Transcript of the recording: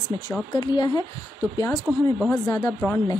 में चॉप कर लिया है। तो प्याज को हमें बहुत ज़्यादा ब्राउन नहीं।